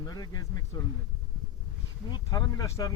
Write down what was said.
Bunları gezmek zorundayım. Bu tarım ilaçlarının